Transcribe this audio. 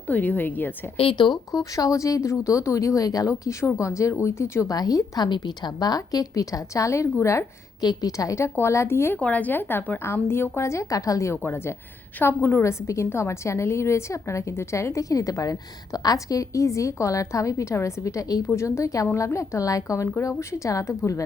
তৈরি হয়ে গিয়েছে। এই তো খুব সহজেই দ্রুত তৈরি হয়ে গেল কিশোরগঞ্জের ঐতিহ্যবাহী থামি পিঠা বা কেক পিঠা, চালের গুঁড়ার কেক পিঠা। এটা কলা দিয়ে করা যায়, তারপর আম দিয়েও করা যায়, কাঁঠাল দিয়েও করা যায়। সবগুলো রেসিপি কিন্তু আমার চ্যানেলেই রয়েছে, আপনারা কিন্তু চাইলে দেখে নিতে পারেন। তো আজকের ইজি কলার থামি পিঠা রেসিপিটা এই পর্যন্তই। কেমন লাগলো একটা লাইক কমেন্ট করে অবশ্যই জানাতে ভুলবেন।